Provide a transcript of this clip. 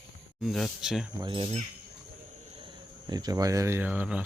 যাচ্ছে বাজারে, এটা বাজারে যাওয়ার।